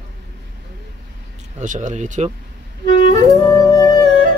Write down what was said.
هذا شغال اليوتيوب.